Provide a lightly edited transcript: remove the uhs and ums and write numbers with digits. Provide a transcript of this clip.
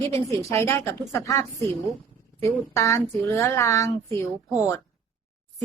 ที่เป็นสิวใช้ได้กับทุกสภาพสิว สิวอุดตัน สิวเรื้อรัง สิวผด